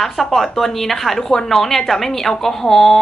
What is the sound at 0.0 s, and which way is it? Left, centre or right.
A woman's voice, centre.